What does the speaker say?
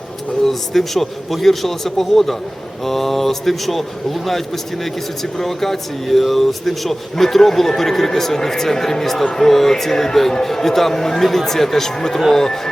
З тим, що погіршилася погода, з тим, що лунають постійно якісь оці провокації, з тим, що метро було перекрите сьогодні в центрі міста по цілий день, і там міліція теж в метро.